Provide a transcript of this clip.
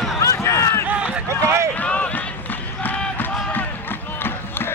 Komm, Kai!